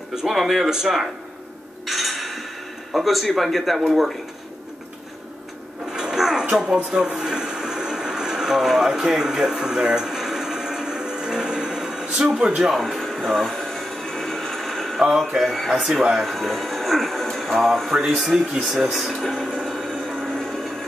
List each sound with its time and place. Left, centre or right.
0.1 s speech: centre
1.9 s a sound: centre
2.9 s speech: centre
5.9 s a sound: centre
6.5 s speech: centre
7.2 s television: centre
12.4 s speech: centre
12.7 s television: centre
15.0 s speech: centre
20.2 s a sound: centre